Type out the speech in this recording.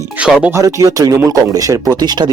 সর্বভারতীয় তৃণমূল কংগ্রেসের প্রতিষ্ঠা।